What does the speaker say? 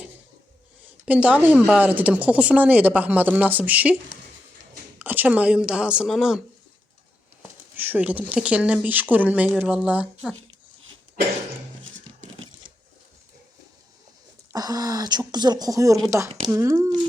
Ben de alayım bari dedim. Kokusuna neye de bakmadım nasıl bir şey. Açamayım da ağzını anam. Şöyle dedim, tek elinden bir iş görülmüyor vallahi. Heh. Aa, çok güzel kokuyor bu da.